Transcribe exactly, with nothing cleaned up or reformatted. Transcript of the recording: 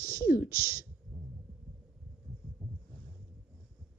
Huge.